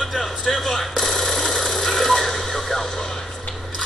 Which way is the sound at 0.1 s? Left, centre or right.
Centre.